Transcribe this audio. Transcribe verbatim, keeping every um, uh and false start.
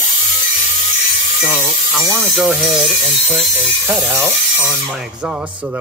So I wanna go ahead and put a cutout on my exhaust so that